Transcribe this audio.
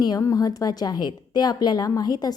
नियम महत्त्वाचे आहेत, ते आपल्याला माहीत.